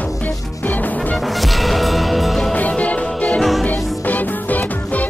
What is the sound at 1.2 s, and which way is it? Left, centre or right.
Music, centre.